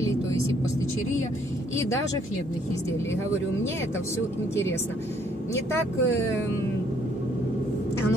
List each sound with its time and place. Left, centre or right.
5.5 s speech: centre